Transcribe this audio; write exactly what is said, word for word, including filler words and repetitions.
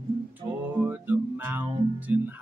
Toward the mountain.